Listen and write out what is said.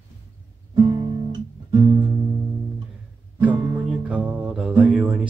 Come when you're called, I like it when you